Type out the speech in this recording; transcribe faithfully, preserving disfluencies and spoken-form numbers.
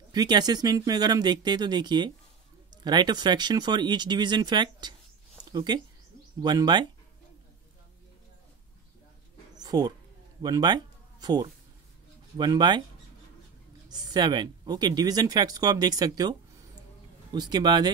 Quick assessment में अगर हम देखते हैं तो देखिए, write a fraction for each division fact. Okay, one by four, one by four, one by seven. Okay, division facts को आप देख सकते हो। उसके बाद है।